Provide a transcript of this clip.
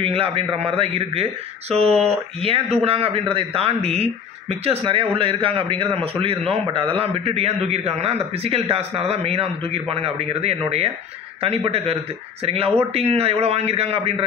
அப்படின்ற மாதிரி தான் இருக்குது. ஸோ ஏன் தூக்குனாங்க அப்படின்றதை தாண்டி மிக்சர்ஸ் நிறையா உள்ளே இருக்காங்க அப்படிங்கிறத நம்ம சொல்லியிருந்தோம். பட் அதெல்லாம் விட்டுட்டு ஏன் தூக்கியிருக்காங்கன்னா அந்த ஃபிசிக்கல் டாஸ்க்னால தான் மெயினாக வந்து தூக்கியிருப்பானுங்க அப்படிங்கிறது என்னுடைய தனிப்பட்ட கருத்து. சரிங்களா? ஓட்டிங் எவ்வளோ வாங்கியிருக்காங்க அப்படின்ற